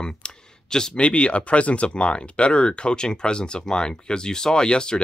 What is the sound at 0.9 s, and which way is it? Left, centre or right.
Speech, left.